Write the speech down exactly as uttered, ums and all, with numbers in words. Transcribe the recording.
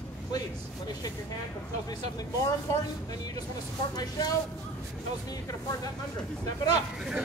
Please, let me shake your hand, but it tells me something more important than you just want to support my show. It tells me you can afford that hundred. Step it up.